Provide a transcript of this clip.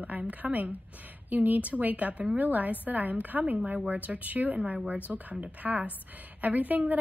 I am coming. You need to wake up and realize that I am coming. My words are true and my words will come to pass. Everything that